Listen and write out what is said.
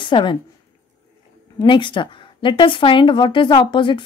7. Next, let us find what is the opposite.